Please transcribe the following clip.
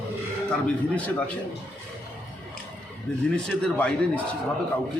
তার বিধিনিষেধ আছে, বিধিনিষেধের বাইরে নিশ্চিতভাবে কাউকে।